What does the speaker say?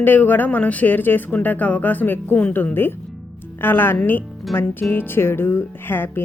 ఉండేవి కూడా మనం షేర్ చేసుకుంటానికి అవకాశం ఎక్కువ ఉంటుంది. అలా అన్నీ మంచి చెడు, హ్యాపీ.